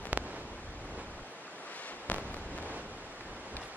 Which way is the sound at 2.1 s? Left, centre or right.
Left.